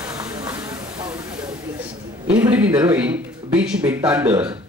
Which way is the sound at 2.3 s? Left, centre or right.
Centre.